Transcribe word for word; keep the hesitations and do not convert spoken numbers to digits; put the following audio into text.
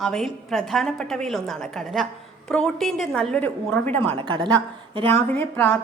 അവയിൽ പ്രധാനപ്പെട്ടവയിലൊന്നാണ് കടല. പ്രോട്ടീന്റെ നല്ലൊരു ഉറവിടമാണ് കടല. രാവിലെ പ്രാ.